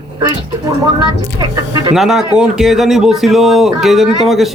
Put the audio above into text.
তুই মুন্না একটা দুইটা। না না, কোন কে জানি বলছিল, কে জানি তোমাকে।